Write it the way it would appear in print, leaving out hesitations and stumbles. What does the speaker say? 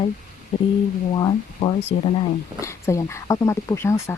531409. So, yan. Automatic po siyang sa.